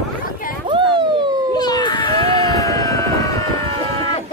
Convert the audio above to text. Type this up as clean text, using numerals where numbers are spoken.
Okay.